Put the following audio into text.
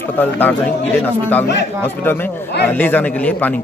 अस्पताल Darjeeling Eden hospital में ले जाने के लिए प्लानिंग।